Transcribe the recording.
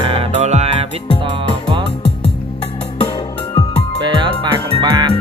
Đô la Victor Vox PS303.